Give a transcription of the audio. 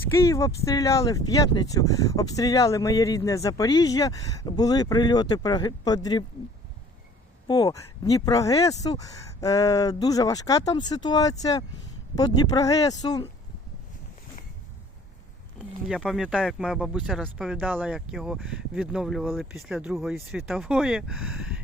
Київ обстріляли, в п'ятницю обстріляли моє рідне Запоріжжя, були прильоти по Дніпрогесу. Дуже важка там ситуація по Дніпрогесу. Я пам'ятаю, як моя бабуся розповідала, як його відновлювали після Другої світової.